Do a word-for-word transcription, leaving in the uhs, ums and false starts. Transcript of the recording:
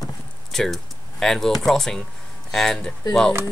Two. And we were crossing, and, well,